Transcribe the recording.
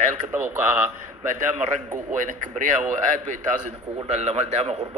Jaceylka dhabow ka ahaa, maadaama raggu waa idinka baryaha oo aad bay taas idinkugu dhalila, maadaama qurba.